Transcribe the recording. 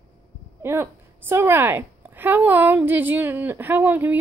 Yep. So, Rye, how long have you